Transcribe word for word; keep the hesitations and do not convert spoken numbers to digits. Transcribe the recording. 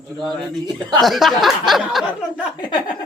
रानी जी।